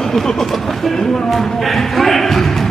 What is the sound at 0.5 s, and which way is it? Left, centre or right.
Speech, centre.